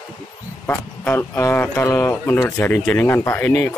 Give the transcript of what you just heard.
Pak, kalau menurut dari jenengan Pak, ini.